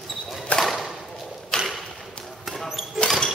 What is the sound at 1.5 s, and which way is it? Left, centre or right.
Arrow, left.